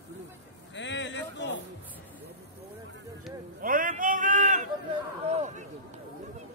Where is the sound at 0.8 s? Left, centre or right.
Left.